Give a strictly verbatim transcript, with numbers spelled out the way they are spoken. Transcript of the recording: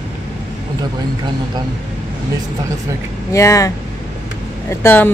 Unterbringen kann und dann am nächsten Tag ist weg. Yeah. Tôm.